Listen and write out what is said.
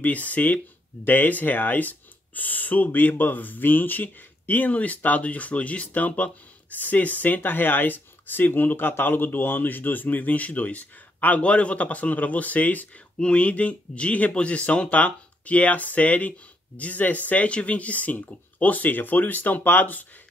BC R$ 10, Suburban 20 e no estado de flor de estampa R$ 60, segundo o catálogo do ano de 2022. Agora eu vou estar passando para vocês um item de reposição, tá? Que é a série 1725, ou seja, foram estampados.